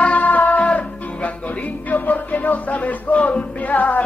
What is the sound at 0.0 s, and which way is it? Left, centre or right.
Music, left.